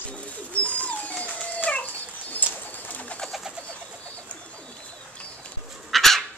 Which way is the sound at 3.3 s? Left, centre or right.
Centre.